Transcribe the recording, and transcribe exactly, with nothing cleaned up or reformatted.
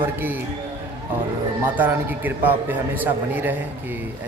की और माता रानी की कृपा आप पे हमेशा बनी रहे कि।